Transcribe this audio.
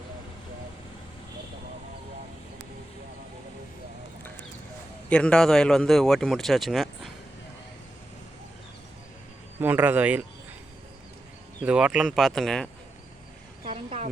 இரண்டாவது வயல் வந்து ஓட்டி முடிச்சாச்சுங்க. மூன்றாவது வயல் இது ஓட்டலான்னு பார்த்தேங்க.